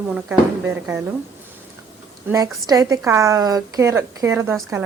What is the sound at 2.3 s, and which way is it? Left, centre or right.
A woman's voice, centre.